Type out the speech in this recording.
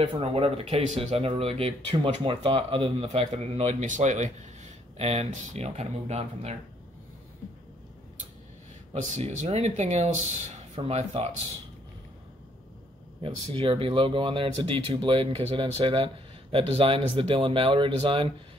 Different or whatever the case is. I never really gave too much more thought other than the fact that it annoyed me slightly and, you know, kind of moved on from there. Let's see, is there anything else for my thoughts? We got the CJRB logo on there. It's a D2 blade, in case I didn't say that. That design is the Dylan Mallory design.